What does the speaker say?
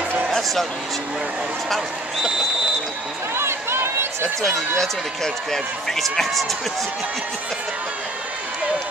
That's something you should learn all the time. That's when the coach grabs your face mask and twists it.